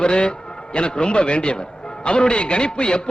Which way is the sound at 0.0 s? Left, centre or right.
Left.